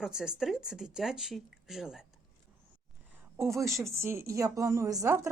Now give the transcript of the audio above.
Процес 3 – це дитячий жилет. У вишивці я планую завтра.